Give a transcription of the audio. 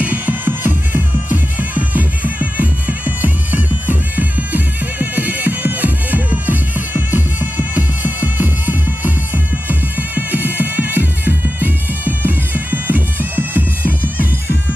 (no speech)